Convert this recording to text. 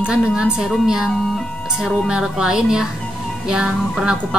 Dengan serum merek lain ya yang pernah aku pakai.